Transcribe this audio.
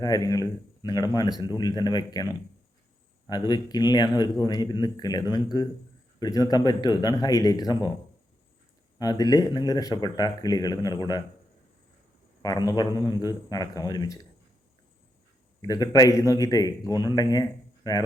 കാര്യങ്ങൾ നിങ്ങളുടെ മനസ്സിന്റെ ഉള്ളിൽ തന്നെ വെക്കണം. അത് വെക്കണില്ല എന്ന് അവർക്ക് തോന്നി കഴിഞ്ഞാൽ പിന്നെ നിൽക്കില്ല. അത് നിങ്ങൾക്ക് പിടിച്ചു നിർത്താൻ പറ്റുമോ? ഇതാണ് ഹൈലൈറ്റ് സംഭവം. അതിൽ നിങ്ങൾ രക്ഷപ്പെട്ട കിളികൾ നിങ്ങളുടെ കൂടെ പറന്ന് പറന്ന് നിങ്ങൾക്ക് നടക്കാം ഒരുമിച്ച്. ഇതൊക്കെ ട്രൈ ചെയ്ത് നോക്കിയിട്ടേ ഗുണമുണ്ടെങ്കിൽ വേറെ.